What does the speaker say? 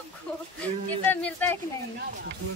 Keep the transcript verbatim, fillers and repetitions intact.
आपको, ये सब मिलता है कि नहीं?